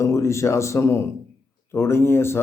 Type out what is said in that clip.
കുരിശാശ്രമവും തുടങ്ങിയ.